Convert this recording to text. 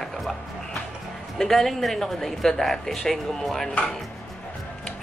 Nagaling na rin ako dito dati. Siya yung gumawa ng